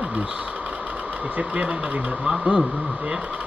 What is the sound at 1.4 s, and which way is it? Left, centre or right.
Speech, right.